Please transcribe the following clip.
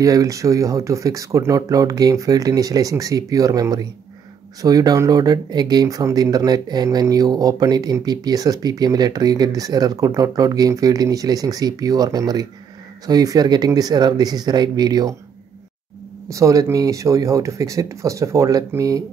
I will show you how to fix could not load game failed initializing CPU or memory. So you downloaded a game from the internet and when you open it in PPSSPP emulator, you get this error, could not load game failed initializing CPU or memory. So if you are getting this error, this is the right video. So let me show you how to fix it. First of all, let me